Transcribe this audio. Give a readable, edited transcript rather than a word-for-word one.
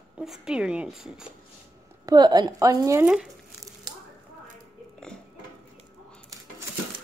Experiences. Put an onion.